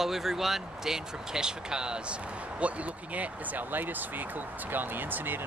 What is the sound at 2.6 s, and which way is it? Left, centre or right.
Speech, right.